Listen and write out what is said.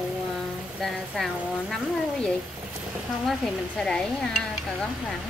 Xào nấm đó quý vị. Không thì mình sẽ để cà rốt vào.